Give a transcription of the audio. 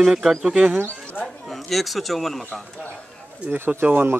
में कर चुके हैं। 154 मकान। 154।